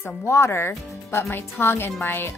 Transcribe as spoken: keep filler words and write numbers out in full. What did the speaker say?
Some water, but my tongue and my